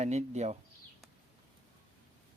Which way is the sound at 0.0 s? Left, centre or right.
Right.